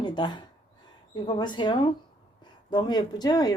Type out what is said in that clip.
이거 보세요. 너무 예쁘죠?